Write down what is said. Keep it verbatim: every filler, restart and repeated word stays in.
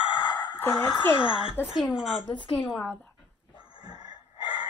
Okay, that's getting loud. That's getting loud. That's getting loud.